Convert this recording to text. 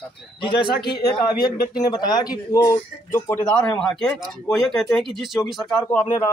जी, जैसा कि एक अभी एक व्यक्ति ने बताया कि वो जो कोटेदार हैं वहाँ के, वो ये कहते हैं कि जिस योगी सरकार को आपने